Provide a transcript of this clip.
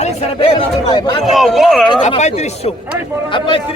3500।